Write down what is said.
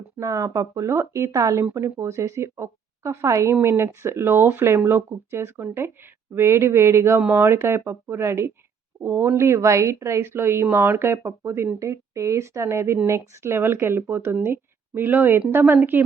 నా పప్పులో ఈ తాలింపుని పోసేసి ఒక్క 5 మినిట్స్ లో ఫ్లేమ్లో కుక్ చేసుకుంటే వేడి వేడిగా మామిడికాయ పప్పు ready. Only white రైస్లో ఈ మామిడికాయ పప్పు తింటే టేస్ట్ అనేది నెక్స్ట్ లెవెల్కి వెళ్ళిపోతుంది. మీలో ఎంతమందికి